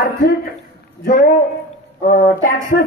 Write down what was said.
आर्थिक जो टैक्सेस।